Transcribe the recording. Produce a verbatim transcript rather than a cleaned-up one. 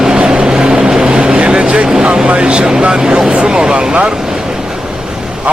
Gelecek anlayışından yoksun olanlar.